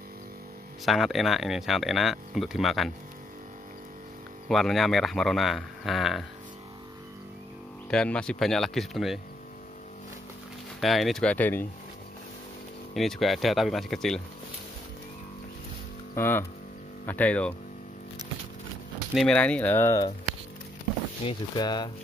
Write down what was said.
Sangat enak ini, sangat enak untuk dimakan. Warnanya merah merona. Nah. Dan masih banyak lagi sebenarnya. Nah, ini juga ada ini. Ini juga ada tapi masih kecil. Nah, ada itu. Ini merah ini loh. Ini juga.